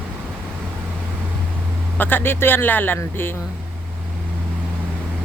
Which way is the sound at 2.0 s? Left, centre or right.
Left.